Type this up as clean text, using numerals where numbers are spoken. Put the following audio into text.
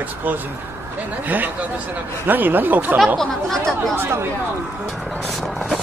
Exploding. 何が起きたの？なくなっちゃった。